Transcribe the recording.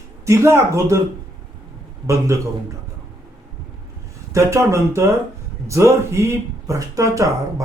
तिला अगोदर बंद करून टाका. त्याच्यानंतर जर ही भ्रष्टाचार.